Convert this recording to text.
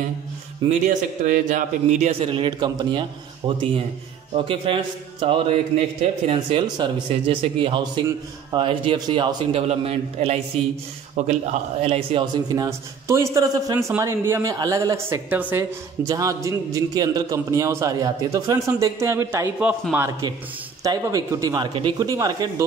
Media sector है जहाँ पे मीडिया से रिलेटेड कंपनियाँ होती हैं। ओके फ्रेंड्स, और एक नेक्स्ट है फाइनेंशियल सर्विसेज, जैसे कि housing, HDFC housing development, LIC, okay, LIC housing finance. तो इस तरह से फ्रेंड्स हमारे इंडिया में अलग अलग सेक्टर्स है जहाँ जिनके अंदर कंपनियाँ वो सारी आती है। तो फ्रेंड्स हम देखते हैं अभी type of market, type of equity market. Equity market दो